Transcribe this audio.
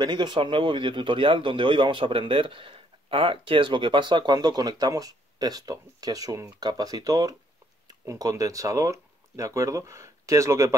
Bienvenidos a un nuevo videotutorial donde hoy vamos a aprender a qué es lo que pasa cuando conectamos esto, que es un capacitor, un condensador, ¿de acuerdo? ¿Qué es lo que pasa?